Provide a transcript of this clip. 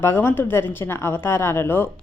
భగవంతుడు ధరించిన అవతారాలలో.